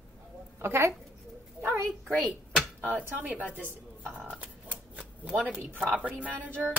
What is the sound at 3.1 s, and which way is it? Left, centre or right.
Speech, right.